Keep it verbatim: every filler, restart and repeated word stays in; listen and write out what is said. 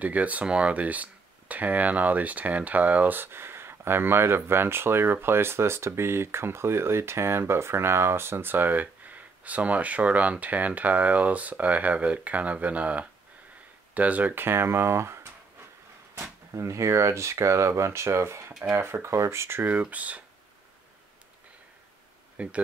To get some more of these tan, all these tan tiles. I might eventually replace this to be completely tan, but for now, since I somewhat short on tan tiles, I have it kind of in a desert camo. And here I just got a bunch of Afrikorps troops. I think